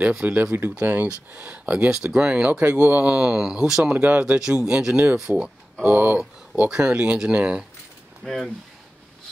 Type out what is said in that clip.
Definitely do things against the grain. Okay, well, who's some of the guys that you engineer for, or currently engineering? Man,